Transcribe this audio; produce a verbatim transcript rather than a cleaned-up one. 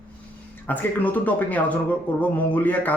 আজকে একটা নতুন টপিক নিয়ে আলোচনা করব, মঙ্গোলিয়া।